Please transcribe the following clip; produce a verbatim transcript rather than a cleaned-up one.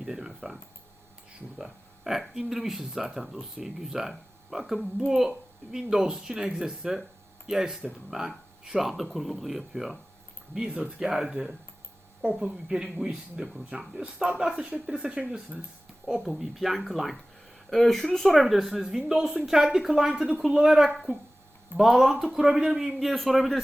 Gidelim efendim. Şurada. Evet, indirmişiz zaten dosyayı. Güzel. Bakın, bu Windows için exe'si. Yes dedim ben. Şu anda kurulumunu yapıyor. Wizard geldi. OpenVPN'in G U I'sini de kuracağım diyor. Standart seçenekleri seçebilirsiniz. OpenVPN Client. Ee, şunu sorabilirsiniz. Windows'un kendi client'ını kullanarak ku- bağlantı kurabilir miyim diye sorabilirsiniz.